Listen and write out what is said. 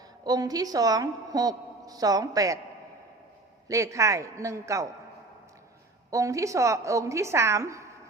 องค์ที่สอง 628 เลขท้าย 19 องค์ที่สอง องค์ที่สาม